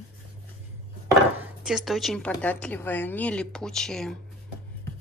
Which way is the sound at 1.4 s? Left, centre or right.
Centre.